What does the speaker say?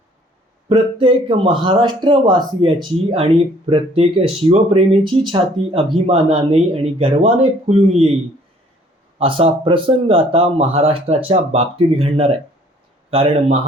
प्रत्येक महाराष्ट्रवासियाची आणि प्रत्येक शिवप्रेमीची छाती अभिमानाने आणि गर्वाने फुलून येईल असा प्रसंग आता महाराष्ट्राच्या बाबतीत घडणार आहे. कारण.